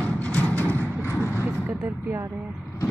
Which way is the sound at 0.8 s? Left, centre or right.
Right.